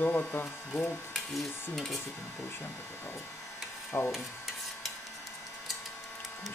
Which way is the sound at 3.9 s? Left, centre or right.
Left.